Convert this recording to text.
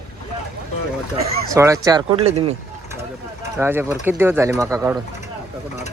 16-4. कुठले तुम्ही? राजापूर. किती दिवस झाले मका काढून?